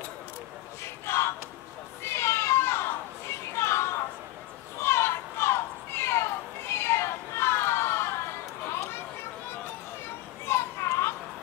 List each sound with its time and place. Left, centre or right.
0.8 s a sound: left
2.0 s cat: left
4.8 s children playing: left
8.6 s chatter: left
10.0 s children playing: left